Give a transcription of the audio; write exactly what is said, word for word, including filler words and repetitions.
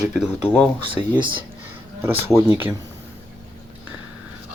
Вже підготував, все є, расходники.